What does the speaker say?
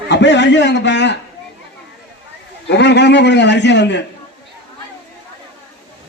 அப்படியே வரிசையா வாங்கப்பா. ஒவ்வொரு குளமா கொடுங்க வரிசையா வந்து.